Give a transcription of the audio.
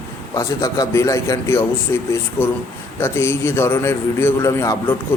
পাশে থাকা বেল আইকনটি অবশ্যই প্রেস করুন, যাতে এই যে ধরনের ভিডিওগুলো আমি আপলোড করছি।